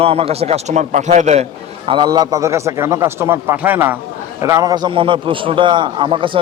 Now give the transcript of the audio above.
আমার কাছে কাস্টমার পাঠায় দেয় আর আল্লাহ তাদের কাছে কেন কাস্টমার পাঠায় না, এটা আমার কাছে মনে হয় প্রশ্নটা আমার কাছে।